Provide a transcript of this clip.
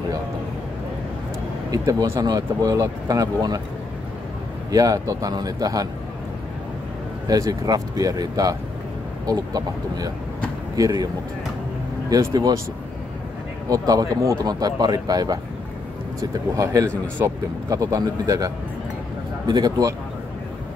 Pohjalta. Itse voin sanoa, että voi olla, että tänä vuonna jää tähän Helsinki Craft Beeriin tää oluttapahtumia kirjo, mutta tietysti voisi ottaa vaikka muutaman tai pari päivää sitten, kunhan Helsingin sopii, mutta katsotaan nyt mitenkä tuo.